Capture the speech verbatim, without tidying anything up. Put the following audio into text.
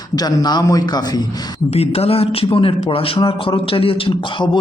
যার নাম ওই কাফি। বিদ্যালয়ের জীবনের পড়াশোনার খরচ চালিয়েছেন খবর।